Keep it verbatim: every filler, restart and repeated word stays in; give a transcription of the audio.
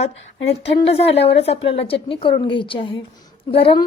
आणि थंड झाल्यावरच आपल्याला चटणी करून घ्यायची आहे. गरम.